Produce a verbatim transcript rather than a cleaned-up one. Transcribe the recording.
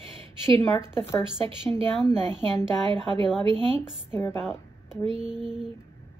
She had marked the first section down, the hand-dyed Hobby Lobby hanks. They were about three,